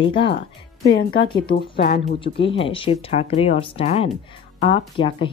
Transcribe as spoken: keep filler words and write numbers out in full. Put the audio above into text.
प्रियंका के तो फैन हो चुके हैं शिव ठाकरे और स्टैन। आप क्या कहें?